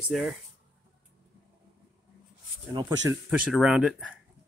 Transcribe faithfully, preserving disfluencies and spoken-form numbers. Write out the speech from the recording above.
There, and I'll push it push it around it.